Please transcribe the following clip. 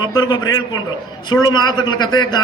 ಒಬ್ರಿಗೊಬ್ರು ಹೇಳ್ಕೊಂಡು ಸುಳ್ಳು ಮಾತುಗಳ ಕತೆ.